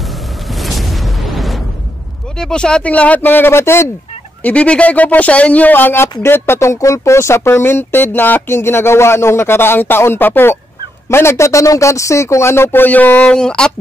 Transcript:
Good day po sa ating lahat, mga kapatid. Ibibigay ko po sa inyo ang update patungkol po sa fermented na aking ginagawa noong nakaraang taon pa po. May nagtatanong kasi kung ano po yung update.